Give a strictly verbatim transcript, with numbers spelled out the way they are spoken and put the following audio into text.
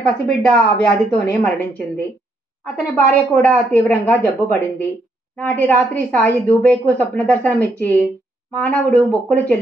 పసిబిడ్డ ఆ వ్యాధితోనే మరణించింది. అతని భార్య కూడా తీవ్రంగా జబ్బుపడింది. నాటి రాత్రి సాయి దూబేకు స్వప్నదర్శనమిచ్చి, మానవుడు మొక్కులు చెల్లి.